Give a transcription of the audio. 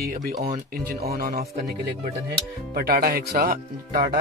अभी on engine on off करने के लिए एक बटन है। पर टाटा